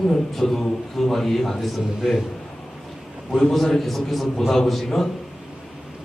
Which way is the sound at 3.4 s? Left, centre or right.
Centre.